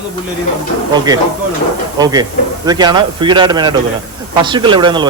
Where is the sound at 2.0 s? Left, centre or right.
Centre.